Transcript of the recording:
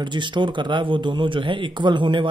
Store कर रहा है, वो दोनों जो है इक्वल होने वाले।